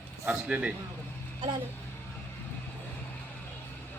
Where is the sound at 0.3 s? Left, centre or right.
Centre.